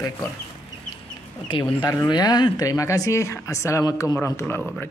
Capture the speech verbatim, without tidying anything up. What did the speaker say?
Ekor. Oke, bentar dulu ya. Terima kasih. Assalamualaikum warahmatullahi wabarakatuh.